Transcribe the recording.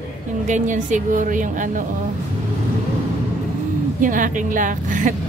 Yung ganyan siguro yung ano oh. Yung aking lakad.